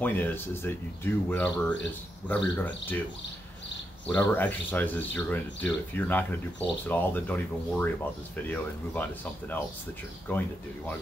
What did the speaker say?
Point is that you do whatever you're going to do. Whatever exercises you're going to do. If you're not going to do pull-ups at all, then don't even worry about this video and move on to something else that you're going to do. You want to